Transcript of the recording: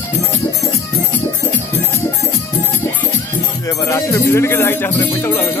ये बार रात में बिरयानी के जाके चाहत रहे पैसा उड़ावे।